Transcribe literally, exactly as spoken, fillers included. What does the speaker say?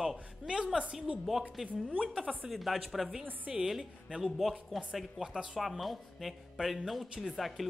Mesmo assim, Lubok teve muita facilidade para vencer ele, né? Lubok consegue cortar sua mão, né, para ele não utilizar aquele